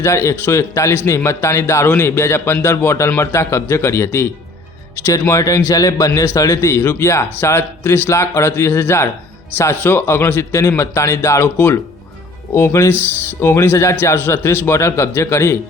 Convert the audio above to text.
141ની મત્તાની દારૂની 2015 બોટલ મળતા કબજે કરી હતી. સ્ટેટ મોનિટરિંગ સેલે બંને સ્થળેથી રૂપિયા 37,38,769ની મત્તાની દારૂ કુલ 19,436 બોટલ કબજે કરી.